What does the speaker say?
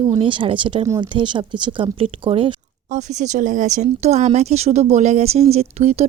উনি 6:30টার মধ্যে সব কিছু কমপ্লিট করে অফিসে চলে গেছেন। তো আমাকে শুধু বলে গেছেন যে তুই তো